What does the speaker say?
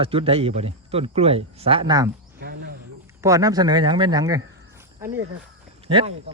จุดใดอีกบ่นี่ต้นกล้วยสระน้ำ พ่อนำเสนอหยังแม่นหยังเลย อันนี้ก็ เฮ็ด